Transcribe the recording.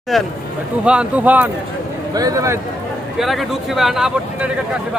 তুফান তুফান ভাই, ভাই এর আগে ঢুকছি ভাই, আবার টিকিট কাটছি।